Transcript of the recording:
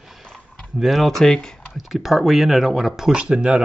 And then I'll get partway in. I don't want to push the nut